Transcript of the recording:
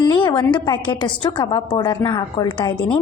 ಇಲ್ಲಿ ಒಂದು ಪ್ಯಾಕೆಟಷ್ಟು ಕಬಾಬ್ ಪೌಡರ್ನ ಹಾಕ್ಕೊಳ್ತಾ ಇದ್ದೀನಿ.